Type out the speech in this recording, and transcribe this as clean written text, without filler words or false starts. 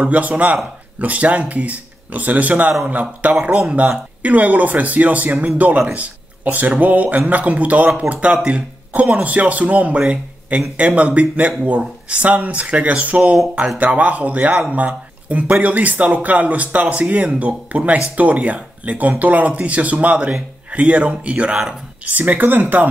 Volvió a sonar. Los Yankees lo seleccionaron en la octava ronda y luego le ofrecieron $100,000. Observó en una computadora portátil cómo anunciaba su nombre en MLB Network. Sanz regresó al trabajo de Alma. Un periodista local lo estaba siguiendo por una historia. Le contó la noticia a su madre. Rieron y lloraron. Si me quedo en Tampa,